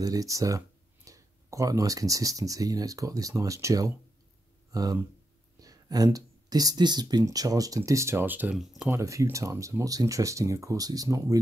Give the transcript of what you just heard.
That it's quite a nice consistency. You know, it's got this nice gel, and this has been charged and discharged quite a few times. And what's interesting, of course, it's not really.